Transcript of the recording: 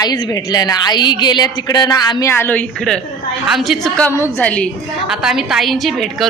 आईच भेटल्या ना, आई गेल्या तिकडं ना, आम्ही आलो इकडं. आमची चुकामुक झाली. आता आम्ही ताईंची भेट करू.